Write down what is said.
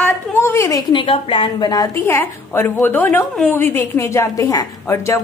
Movie देखने का plan बनाती है और वो दोनों मूवी देखने जाते हैं। और जब